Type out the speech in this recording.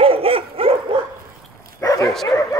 Disc.